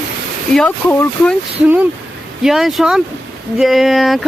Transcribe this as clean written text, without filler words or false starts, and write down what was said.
Ya korkunç şunun yani şu an.